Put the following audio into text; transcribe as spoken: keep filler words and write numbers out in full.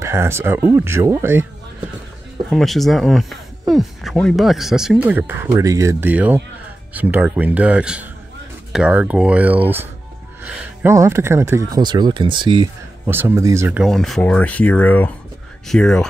Pass up. Ooh, Joy. How much is that one? Hmm, twenty bucks. That seems like a pretty good deal. Some Darkwing Ducks, Gargoyles. Y'all have to kind of take a closer look and see what some of these are going for. Hero, Hero.